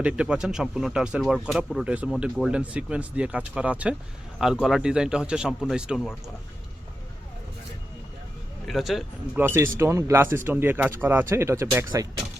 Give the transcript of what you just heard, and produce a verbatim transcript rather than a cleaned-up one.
দেখতে পাচ্ছেন সম্পূর্ণ টার্সেল ওয়ার্ক করা, পুরো ড্রেসের মধ্যে গোল্ডেন সিকোয়েন্স দিয়ে কাজ করা আছে। আর গলার ডিজাইনটা হচ্ছে সম্পূর্ণ স্টোন ওয়ার্ক করা। এটা হচ্ছে glossy stone, glass stone দিয়ে কাজ করা আছে। এটা হচ্ছে ব্যাক সাইডটা।